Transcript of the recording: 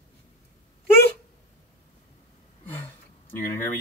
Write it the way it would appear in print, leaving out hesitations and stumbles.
You're gonna hear me.